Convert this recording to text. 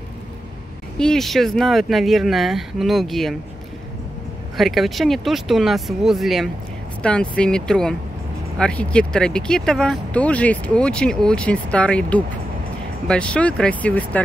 И еще знают, наверное, многие харьковчане то, что у нас возле станции метро архитектора Бекетова тоже есть очень-очень старый дуб. Большой, красивый старый.